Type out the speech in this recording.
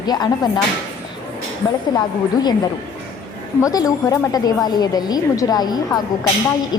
ಹಣವನ್ನು ಬಳಸಲಾಗುವುದು ಎಂದರು. ಮೊದಲು ಹೊರಮಠ ದೇವಾಲಯದಲ್ಲಿ ಮುಜರಾಯಿ ಹಾಗೂ ಕಂದಾಯ.